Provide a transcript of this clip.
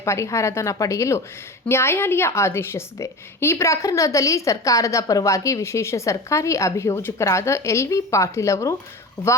ಪರಿಹಾರಧನ ಪಡೆಯಲು ನ್ಯಾಯಾಲಯ ಆದೇಶಿಸಿದೆ. ಈ ಪ್ರಕರಣದಲ್ಲಿ ಸರ್ಕಾರದ ಪರವಾಗಿ ವಿಶೇಷ ಸರ್ಕಾರಿ ಅಭಿಯೋಜಕರಾದ ಎಲ್ವಿ ಪಾಟೀಲ್ ಅವರು.